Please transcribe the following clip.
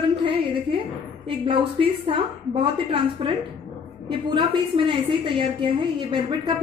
है। ये देखिए, एक ब्लाउज पीस था, बहुत ही ट्रांसपेरेंट। ये पूरा पीस मैंने ऐसे ही तैयार किया है। ये वेलवेट का।